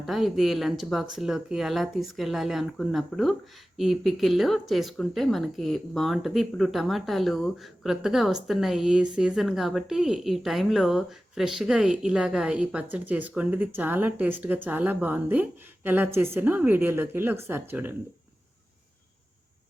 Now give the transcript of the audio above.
ఇది లంచ్ బాక్స్లోకి అలా తీసుకెళ్ళాలి అనుకున్నప్పుడు ఈ పికిల్ చేసుకుంటే మనకి బాగుంటుంది. ఇప్పుడు టమాటాలు క్రొత్తగా వస్తున్నాయి సీజన్ కాబట్టి ఈ టైంలో ఫ్రెష్గా ఇలాగా ఈ పచ్చడి చేసుకోండి. ఇది చాలా టేస్ట్గా చాలా బాగుంది. ఎలా చేసానో వీడియోలోకి వెళ్ళి ఒకసారి చూడండి.